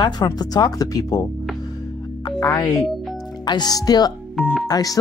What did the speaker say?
Platform to talk to people. I still